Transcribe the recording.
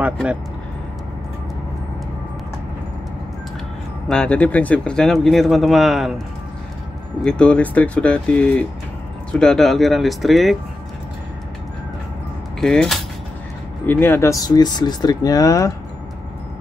Magnet. Nah, jadi prinsip kerjanya begini teman-teman. Begitu listrik sudah ada aliran listrik. Oke. Ini ada switch listriknya.